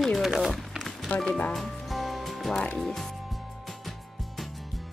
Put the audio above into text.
Euro. O, diba? Wais.